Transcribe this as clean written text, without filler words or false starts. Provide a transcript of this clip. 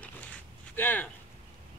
Down.